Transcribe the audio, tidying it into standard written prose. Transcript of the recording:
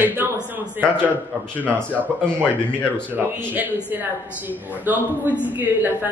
Étant aussi enceinte. Quand tu as accouché Nancy, après un mois et demi, elle aussi elle a accouché. Oui, elle aussi elle a accouché. Ouais. Donc pour vous dire que la